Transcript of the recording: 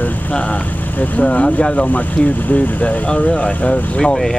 Uh-uh. It's I've got it on my queue to do today. Oh, really? It's called.